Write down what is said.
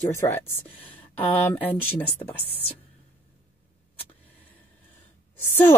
Your threats. And she missed the bus. So.